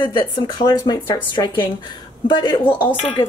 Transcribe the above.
That some colors might start striking, but it will also give